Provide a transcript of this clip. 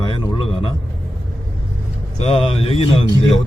과연 올라가나? 자, 여기는 이제.